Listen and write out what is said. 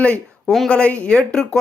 உங்களை ஏற்றுக்கொள்ள.